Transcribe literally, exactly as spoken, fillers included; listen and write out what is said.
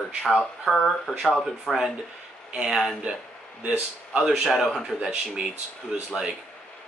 Her child, her, her childhood friend, and this other shadow hunter that she meets who is like